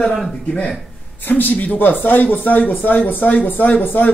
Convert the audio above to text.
라는 느낌에 32도가 쌓이고 쌓이고 쌓이고 쌓이고 쌓이고 쌓이고.